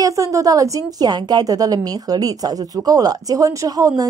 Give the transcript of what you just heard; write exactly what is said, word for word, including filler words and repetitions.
奋斗到了今天，该得到的名和利早就足够了。结婚之后呢？